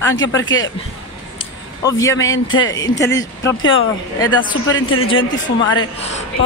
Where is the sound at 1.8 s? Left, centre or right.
Centre.